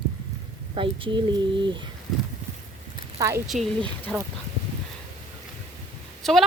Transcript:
Thai chili. Thai chili. Charot. So, wala.